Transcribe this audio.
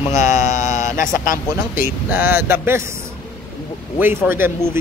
Mga nasa kampo ng tape na the best way for them moving.